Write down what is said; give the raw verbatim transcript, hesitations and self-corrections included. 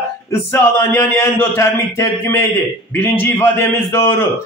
ısı alan yani endotermik tepkimeydi. Birinci ifademiz doğru.